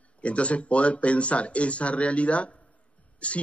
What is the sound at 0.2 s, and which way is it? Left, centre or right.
A man's voice, left.